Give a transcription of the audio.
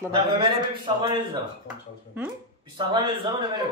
Ya Ömer abi biz saklanıyoruz zaman. Hı? Biz saklanıyoruz zaman Ömer.